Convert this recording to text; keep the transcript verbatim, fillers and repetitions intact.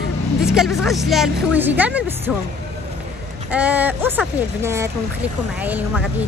بديت كنلبس غير الجلال بحوايجي كاع ما لبستهم. آه وصافي البنات، ونخليكم معايا اليوم غادي.